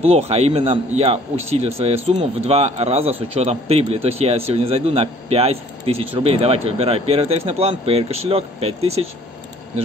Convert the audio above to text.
Плохо, а именно я усилю свою сумму в два раза с учетом прибыли. То есть я сегодня зайду на 5000 рублей. Давайте выбираю первый тарифный план, Payeer кошелек, 5000.